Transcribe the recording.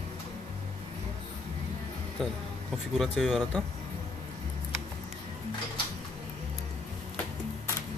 Tare. Konfiguracija jo arata.